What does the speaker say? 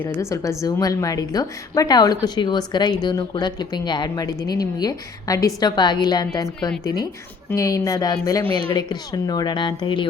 ಇರೋದು ಸ್ವಲ್ಪ ಝೂಮಲ್ಲಿ ಮಾಡಿದ್ಲು. ಬಟ್ ಅವಳ ಖುಷಿಗೋಸ್ಕರ ಇದನ್ನು ಕೂಡ ಕ್ಲಿಪ್ಪಿಂಗ್ ಆ್ಯಡ್ ಮಾಡಿದ್ದೀನಿ. ನಿಮಗೆ ಡಿಸ್ಟರ್ಬ್ ಆಗಿಲ್ಲ ಅಂತ ಅನ್ಕೊತೀನಿ. ಇನ್ನು ಅದಾದಮೇಲೆ ಮೇಲ್ಗಡೆ ಕೃಷ್ಣನ್ ನೋಡೋಣ ಅಂತ ಹೇಳಿ.